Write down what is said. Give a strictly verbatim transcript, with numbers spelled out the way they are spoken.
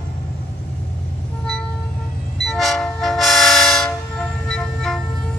(no speech)